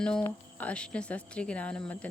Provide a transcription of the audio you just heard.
ಅರಿಶಿನ ಶಾಸ್ತ್ರಿಗೆ ನಾನು ಮತ್ತು.